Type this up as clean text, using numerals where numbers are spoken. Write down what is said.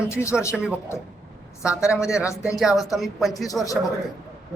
25 वर्ष मी बघतोय साताऱ्यामध्ये रस्त्यांची अवस्था, मी 25 वर्ष बघतोय.